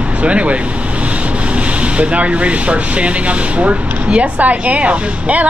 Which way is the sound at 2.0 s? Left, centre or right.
Right.